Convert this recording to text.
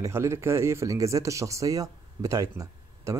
خلينا كده إيه في الإنجازات الشخصية بتاعتنا. تمام.